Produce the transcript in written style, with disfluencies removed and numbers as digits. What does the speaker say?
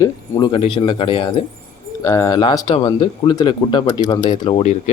முழு கண்டிஷனில் கிடையாது. லாஸ்ட்டாக வந்து குளித்தலை குட்டப்பட்டி பந்தயத்தில் ஓடி இருக்கு.